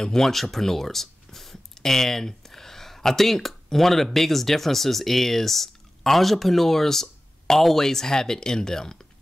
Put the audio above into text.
Wantrepreneurs. And I think one of the biggest differences is entrepreneurs always have it in them.